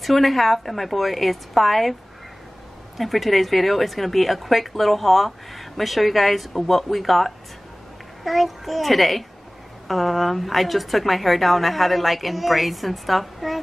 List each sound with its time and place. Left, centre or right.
0.0 s speech: centre
3.0 s speech: centre